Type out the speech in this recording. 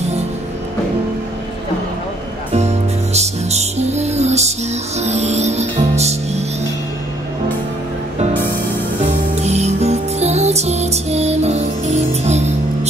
如小雪落下海岸线。第五个季节某一天。